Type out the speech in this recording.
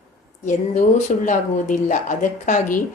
ಎಂದೂ ಸುಳ್ಳಾಗುವುದಿಲ್ಲ. ಅದಕ್ಕಾಗಿ.